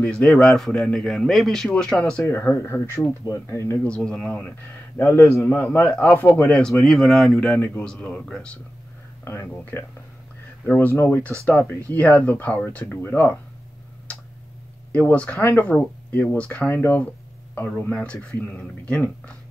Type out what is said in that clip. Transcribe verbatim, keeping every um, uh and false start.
Base. They ride for that nigga, and maybe she was trying to say her her truth, but hey, niggas wasn't allowing it. Now listen, my, my I fuck with X, but even I knew that nigga was a little aggressive. I ain't gonna cap. There was no way to stop it. He had the power to do it all. It was kind of it was kind of a romantic feeling in the beginning.